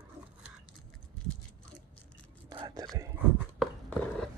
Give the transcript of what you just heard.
Battery.